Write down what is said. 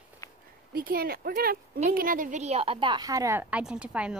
We're gonna make another video about how to identify.